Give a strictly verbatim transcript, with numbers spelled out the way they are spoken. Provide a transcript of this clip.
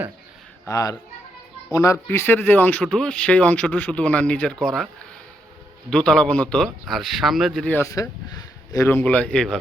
আর ওনার পিসের যে অংশটু, সেই অংশটু শুধু ওনার নিজের করা, দোতলা পর্যন্ত। আর সামনে যেটি আছে এই রুমগুলো এইভাবে।